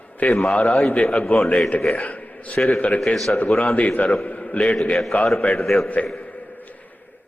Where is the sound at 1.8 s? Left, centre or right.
Centre.